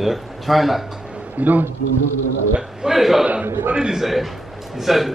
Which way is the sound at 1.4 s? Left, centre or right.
Right.